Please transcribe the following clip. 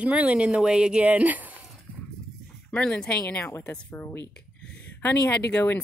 Merlin in the way again. Merlin's hanging out with us for a week. Honey had to go in.